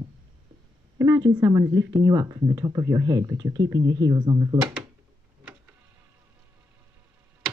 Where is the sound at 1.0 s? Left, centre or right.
Centre.